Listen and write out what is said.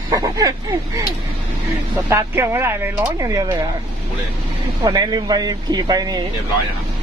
สตาร์ทเครื่องไม่ได้เลยร้องอย่างเดียวเลยอะ หูเลย วันไหนลืมไปขี่ไปนี่ เรียบร้อยนะครับ